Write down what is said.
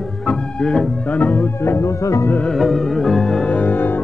Que esta noche nos acerca.